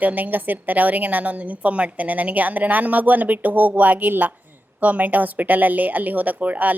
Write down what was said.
ಒಂದು ಹೆಂಗಸಿರ್ತಾರೆ, ಅವರಿಗೆ ನಾನೊಂದು ಇನ್ಫಾರ್ಮ್ ಮಾಡ್ತೇನೆ. ನನಗೆ ಅಂದರೆ ನಾನು ಮಗುವನ್ನು ಬಿಟ್ಟು ಹೋಗುವಾಗಿಲ್ಲ ಗೌರ್ಮೆಂಟ್ ಹಾಸ್ಪಿಟಲಲ್ಲಿ. ಅಲ್ಲಿ ಹೋದ.